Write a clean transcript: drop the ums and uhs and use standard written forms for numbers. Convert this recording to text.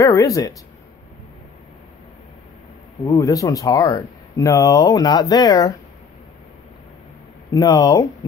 Where is it? Ooh, this one's hard. No, not there. No.